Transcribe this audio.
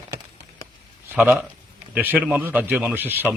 সারা দেশের মানুষ, রাজ্যের মানুষের সামনে।